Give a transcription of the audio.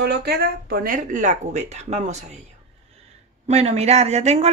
Solo queda poner la cubeta. Vamos a ello. Bueno, mirad, ya tengo